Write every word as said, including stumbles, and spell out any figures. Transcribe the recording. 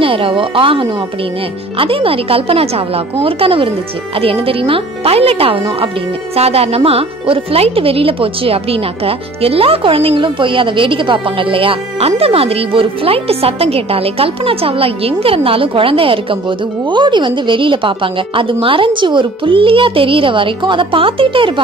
இன்ஜினியராவோ ஆகணும் அப்படின்னு. அதே மாதிரி கல்பனா சாவ்லாக்கும் ஒரு கனவு இருந்துச்சு. அது என்ன தெரியுமா? பைலட் ஆகணும் அப்படின்னு. சாதாரணமா ஒரு பிளைட் வெளியில போச்சு அப்படின்னாக்க எல்லா குழந்தைங்களும் போய் அதை வேடிக்கை பார்ப்பாங்க இல்லையா? அந்த மாதிரி ஒரு பிளைட் சத்தம் கேட்டாலே கல்பனா சாவ்லா எங்க இருந்தாலும் குழந்தையா இருக்கும் போது ஓடி வந்து வெளியில பாப்பாங்க. அது மறைஞ்சு ஒரு புள்ளியா தெரியற வரைக்கும் அதை பார்த்துட்டே இருப்பாங்க.